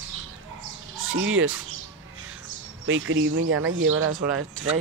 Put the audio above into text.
Serious भाई, करीब नहीं जाना, ये वाला थोड़ा।